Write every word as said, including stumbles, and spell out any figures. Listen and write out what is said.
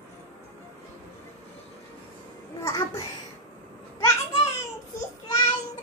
Dragon, she's flying.